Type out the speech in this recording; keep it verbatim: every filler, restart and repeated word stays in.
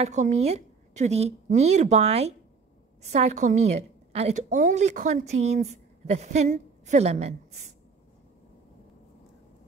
Sarcomere to the nearby sarcomere, and it only contains the thin filaments.